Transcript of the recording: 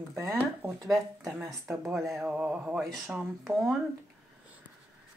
Be, ott vettem ezt a Balea hajsampont.